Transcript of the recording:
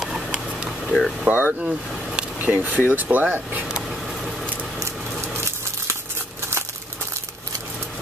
Derek Barton, King Felix Black.